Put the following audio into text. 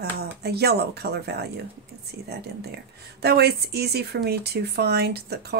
a yellow color value. You can see that in there. That way it's easy for me to find the